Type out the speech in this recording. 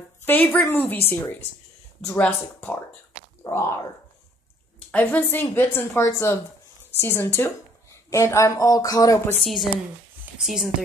Favorite movie series, Jurassic Park. Rawr. I've been seeing bits and parts of season 2, and I'm all caught up with season 3.